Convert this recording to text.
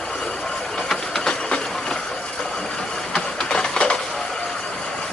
(no speech)